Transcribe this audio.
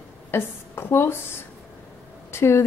As close to